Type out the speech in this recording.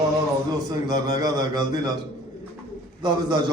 Allah razı olsun, derneğe de geldiler. Da biz de.